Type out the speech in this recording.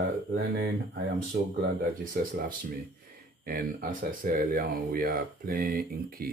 Learning, I am so glad that Jesus loves me. And as I said earlier on, we are playing in key.